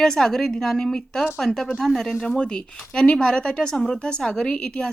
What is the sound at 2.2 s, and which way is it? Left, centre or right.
Speech, centre.